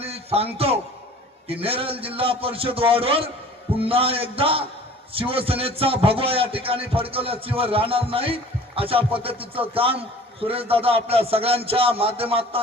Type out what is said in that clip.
सांगतो की नेरळ जिल्हा परिषद वॉर्डवर पुन्हा एकदा शिवसेनेचा भगवा या ठिकाणी फडकवल्याशिवाय राहणार नाही. अशा पद्धतीचं काम सुरेश दादा आपल्या सगळ्यांच्या माध्यमातून.